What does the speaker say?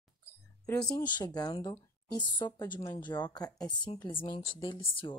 Friozinho chegando e sopa de mandioca é simplesmente delicioso.